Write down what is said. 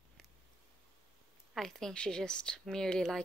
I think she just merely likes.